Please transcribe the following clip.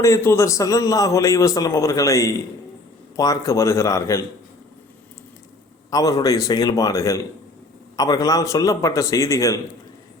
தூதர் ஸல்லல்லாஹு அலைஹி வஸல்லம் அவர்களை பார்க்க வருகிறார்கள். அவர்களுடைய செயல்பாடுகள், அவர்களால் சொல்லப்பட்ட செய்திகள்.